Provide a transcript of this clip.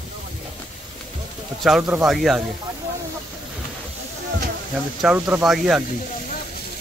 तो चारों तरफ आग ही आग है, यहाँ पे चारों तरफ आग ही आग थी।